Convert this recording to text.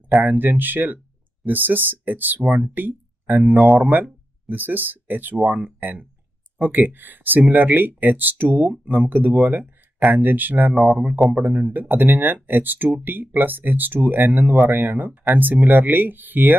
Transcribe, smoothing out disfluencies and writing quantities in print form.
Tangential, this is H1T, and normal, this is H1N. Okay, similarly H2 നമുക്കിതുപോലെ tangential and normal component ഉണ്ട്. അതിനെ ഞാൻ H2T plus H2N എന്ന് പറയുകയാണ്. And similarly here.